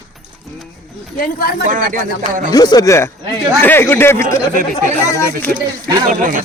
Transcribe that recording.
எனக்கு வர மாட்டேங்குது. ஜூஸ் வருது. ஏய், குட் டே.